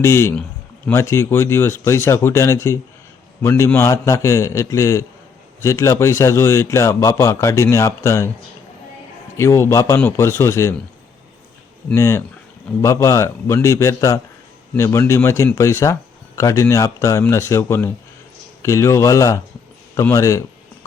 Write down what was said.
બંડીમાંથી કોઈ દિવસ પૈસા ખૂટ્યા નથી. બંડીમાં હાથ નાખે એટલે જેટલા પૈસા જોઈએ એટલા બાપા કાઢીને આપતા. એવો બાપાનો પરસો છે. ને બાપા બંડી પહેરતા ને બંડીમાંથી પૈસા કાઢીને આપતા એમના સેવકોને કે લ્યો વાલા, તમારે.